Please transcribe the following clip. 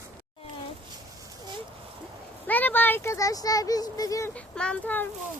Evet. Merhaba arkadaşlar, biz bugün mantar bulduk.